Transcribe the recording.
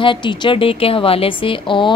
है teacher day के हवाले से। और।